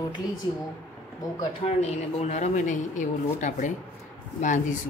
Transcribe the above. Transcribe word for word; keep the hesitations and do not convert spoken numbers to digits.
રોટલી જેવો, બહુ કઠણ નહીં ને બહુ નરમ નહીં એવો લોટ આપણે બાંધીશું.